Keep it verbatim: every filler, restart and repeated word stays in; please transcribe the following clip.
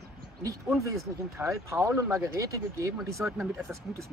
nicht unwesentlichen Teil Paul und Margarete gegeben und die sollten damit etwas Gutes machen.